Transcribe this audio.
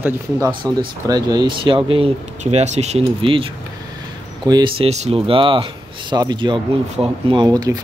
De fundação desse prédio aí, se alguém estiver assistindo o vídeo, conhecer esse lugar, sabe de uma outra